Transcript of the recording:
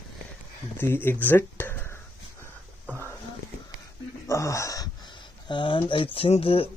The exit, and I think the